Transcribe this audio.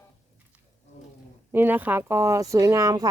นี่นะคะก็สวยงามค่ะ